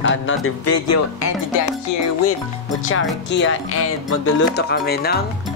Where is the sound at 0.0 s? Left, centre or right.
Left.